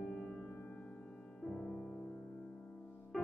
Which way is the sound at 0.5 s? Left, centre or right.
Left.